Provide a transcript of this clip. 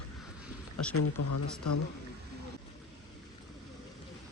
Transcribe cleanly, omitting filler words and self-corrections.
Аж мені погано стало.